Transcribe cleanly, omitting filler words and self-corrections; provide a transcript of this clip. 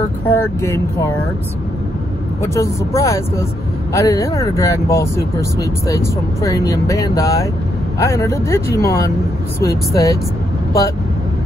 Card game cards, which was a surprise because I didn't enter the Dragon Ball Super sweepstakes from Premium Bandai. I entered a Digimon sweepstakes, but